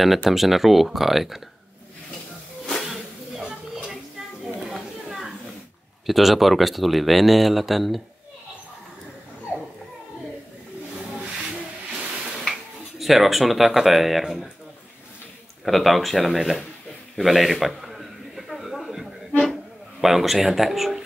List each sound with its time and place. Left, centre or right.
0.3 s speech: centre
2.8 s snake: centre
3.4 s stir: centre
4.6 s a sound: centre
6.0 s speech: centre
11.9 s a sound: centre
13.0 s speech: centre
15.6 s speech: centre
17.2 s a sound: centre
19.5 s speech: centre